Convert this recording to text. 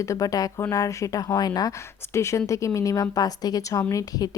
But এখন আর সেটা হয় না। স্টেশন থেকে মিনিমাম 5 থেকে 6 মিনিট হেঁটে।